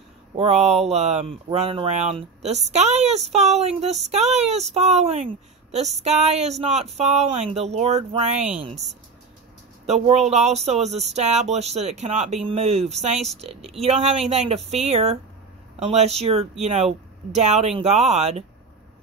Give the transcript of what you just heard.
We're all running around. The sky is falling. The sky is falling. The sky is not falling. The Lord reigns. The world also is established that it cannot be moved. Saints, you don't have anything to fear unless you're, doubting God.